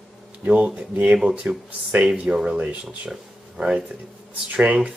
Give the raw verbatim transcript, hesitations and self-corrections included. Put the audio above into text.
You'll be able to save your relationship, right? Strength.